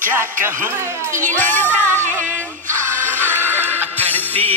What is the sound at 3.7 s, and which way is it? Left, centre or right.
Music, left.